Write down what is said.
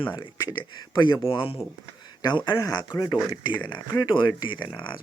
သာလေဖြစ်တယ်ဖယပွားမဟုတ်ဒါအဲ့ဒါခရစ်တော်ရဲ့ဒေသနာခရစ်တော်ရဲ့ဒေသနာ။